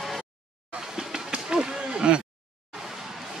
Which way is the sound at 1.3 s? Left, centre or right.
Right.